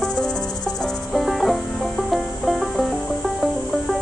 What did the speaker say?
(no speech)